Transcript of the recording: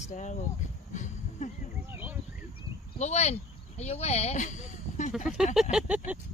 There, look. Lewin, are you awake?